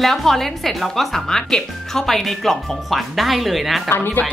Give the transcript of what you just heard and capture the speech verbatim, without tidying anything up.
แล้วพอเล่นเสร็จเราก็สามารถเก็บเข้าไปในกล่องของขวัญได้เลยนะแต่ อันนี้จะ